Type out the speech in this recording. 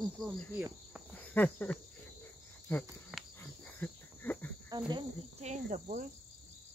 From here. And then change the voice.